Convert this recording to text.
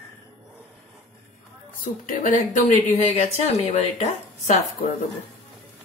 স্যুপটা এবার একদম রেডি হয়ে গেছে। আমি এবার এটা সার্ভ করে দেবো।